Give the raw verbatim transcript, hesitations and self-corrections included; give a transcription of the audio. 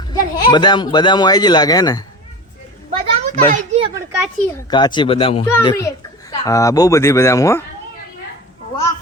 બદામ બદામો આવી જ લાગે હે ને? બદામ તો આવી ગઈ પણ કાચી હે. કાચી બદામો દેખો. હા, બહુ બધી બદામો હો.